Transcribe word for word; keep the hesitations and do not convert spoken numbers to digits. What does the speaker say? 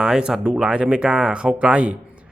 ายสัตว์ดุร้ายจะไม่กล้าเข้าใกล้